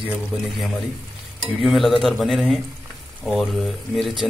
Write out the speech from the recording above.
है वो बनेगी हमारी। वीडियो में लगातार बने रहें और मेरे चैनल।